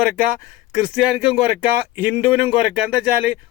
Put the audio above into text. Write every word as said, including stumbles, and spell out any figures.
കൊരക്ക, ക്രിസ്ത്യാനിക്കും കൊരക്ക, ഹിന്ദുവിനും കൊരക്ക. എന്താ വെച്ചാൽ